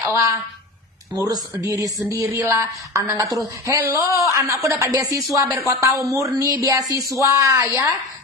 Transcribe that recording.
Lah, ngurus diri sendiri lah, anak nggak terus. Hello, anakku dapat beasiswa, biar kau tahu, murni beasiswa ya.